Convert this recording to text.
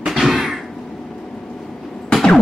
(no speech)